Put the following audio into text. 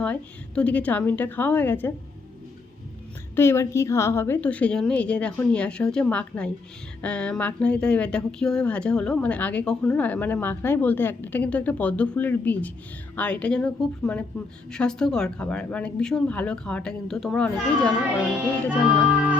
হয়। তো ওদিকে চাউমিনটা খাওয়া হয়ে গেছে। তো এবার কি খাওয়া হবে, তো সেই জন্য এই যে দেখো নিয়ে আসা হচ্ছে মাখনাই। মাখনাইটা এবার দেখো কীভাবে ভাজা হলো। মানে আগে কখনো না, মানে মাখনাই বলতে এটা কিন্তু একটা পদ্ম ফুলের বীজ, আর এটা যেন খুব মানে স্বাস্থ্যকর খাবার, মানে ভীষণ ভালো খাওয়াটা কিন্তু তোমরা অনেকেই জানো আর অনেকেই এটা জানো না।